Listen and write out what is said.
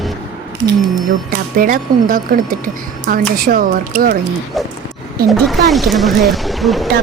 ലുട്ടാപ്പിയുടെ കുന്തൊക്കെ എടുത്തിട്ട് അവന്റെ show work തുടങ്ങി. എന്തി കാണിക്കണ?